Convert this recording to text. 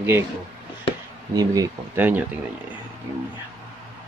Gecko. Binibigay ko. Tingnan nyo, tingnan nyo.